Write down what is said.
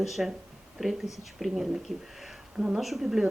Лише 3000 примірників. На нашу бібліотеку.